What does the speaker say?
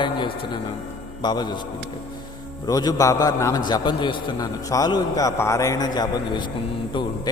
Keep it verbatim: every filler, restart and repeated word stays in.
చేస్తున్నాను, బాబా చూసుకుంటే రోజు బాబా నామ జపం చేస్తున్నాను చాలు. ఇంకా పారాయణ జపం చేసుకుంటూ ఉంటే.